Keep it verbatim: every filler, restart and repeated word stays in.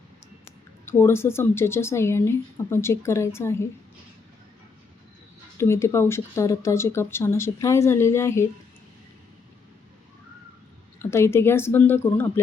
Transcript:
थोडंसं चमच्याच्या साहाय्याने आपण चेक करायचं आहे. तुम्ही ते पाहू शकता, रताळचे काप छान असे फ्राय झालेले आहेत. आता इथे गॅस बंद करून आपल्याला.